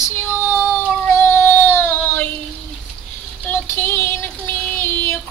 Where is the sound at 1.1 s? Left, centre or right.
Left.